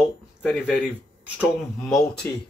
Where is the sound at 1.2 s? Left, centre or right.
Centre.